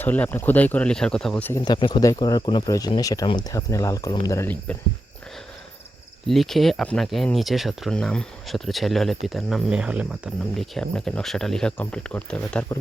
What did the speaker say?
হলে আপনি খোদাই করে লেখার কথা বলছে, কিন্তু আপনি খোদাই করার কোনো প্রয়োজন নেই, সেটার মধ্যে আপনি লাল কলম দ্বারা লিখবেন। লিখে আপনাকে নিচে শত্রুর নাম, শত্রু ছেলে হলে পিতার নাম, মেয়ে হলে মাতার নাম লিখে আপনাকে নকশাটা লেখা কমপ্লিট করতে হবে। তারপর।